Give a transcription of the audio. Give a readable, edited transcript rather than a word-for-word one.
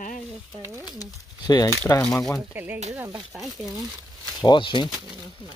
Ah, está bueno. Sí, ahí traje más guantes. Porque le ayudan bastante, ¿no? Oh, sí.